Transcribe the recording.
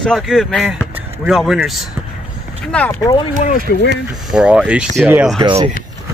It's all good, man. We all winners. Nah, bro, only one of us can win. We're all HTL. Let's go.